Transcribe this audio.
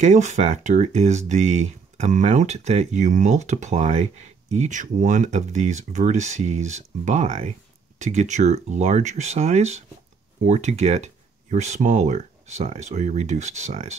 Scale factor is the amount that you multiply each one of these vertices by to get your larger size or to get your smaller size or your reduced size.